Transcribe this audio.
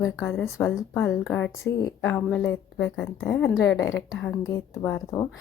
ಬೇಕಾದರೆ ಸ್ವಲ್ಪ ಅಲ್ಗಾಡಿಸಿ ಆಮೇಲೆ ಎತ್ತಬೇಕಂತೆ, ಅಂದರೆ ಡೈರೆಕ್ಟ್ ಹಾಗೆ ಎತ್ತಬಾರ್ದು.